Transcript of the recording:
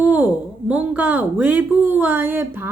뭔가 외부와의